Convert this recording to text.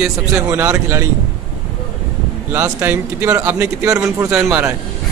ये सबसे होनहार खिलाड़ी। लास्ट टाइम कितनी बार आपने कितनी बार 147 मारा है?